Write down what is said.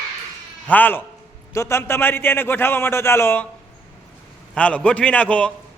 હાલો, તો તમે તમારી રીતે એને ગોઠવવા માંડો. ચાલો, હાલો, ગોઠવી નાખો.